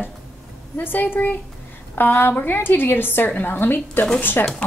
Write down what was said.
Does it say 3? We're guaranteed to get a certain amount. Let me double check.